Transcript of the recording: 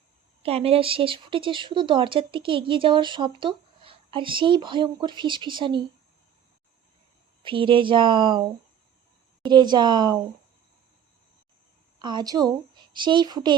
ক্যামেরার শেষ ফুটেজে শুধু দরজার দিকে এগিয়ে যাওয়ার শব্দ আর সেই ভয়ঙ্কর ফিসফিসানি, ফিরে যাও, ফিরে যাও। আজও সেই ফুটেজ।